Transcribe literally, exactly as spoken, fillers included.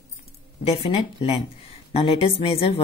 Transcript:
definite length. Now let us measure.